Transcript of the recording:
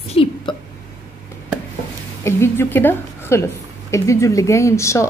Sleep. الفيديو كده خلص. الفيديو اللي جاي ان شاء.